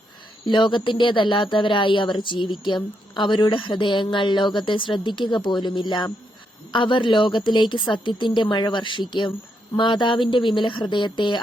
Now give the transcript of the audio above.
ലോകത്തിന്റേതല്ലാത്തവരായി അവർ ജീവിക്കും. അവരുടെ ഹൃദയങ്ങൾ ലോകത്തെ ശ്രദ്ധിക്കുക പോലുമില്ല. അവർ ലോകത്തിലേക്ക് സത്യത്തിന്റെ മഴ വർഷിക്കും. മാതാവിന്റെ വിമല ഹൃദയത്തെ.